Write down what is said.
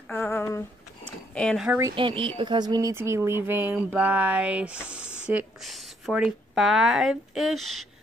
And hurry and eat because we need to be leaving by 6:45-ish.